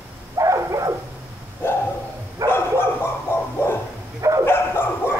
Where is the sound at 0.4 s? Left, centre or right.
Right.